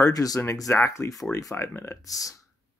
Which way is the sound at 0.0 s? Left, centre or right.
Left.